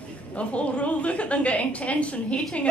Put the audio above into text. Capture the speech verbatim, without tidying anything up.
The whole row, look at them getting tense and hating.